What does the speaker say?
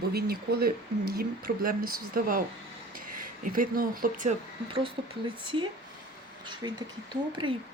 Бо він ніколи їм проблем не создавав. І видно хлопця просто по лиці, що він такий добрий.